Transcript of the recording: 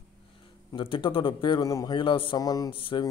இந்த திட்டத்தோட பேர் வந்து மகிளா சமன் சேவிங்.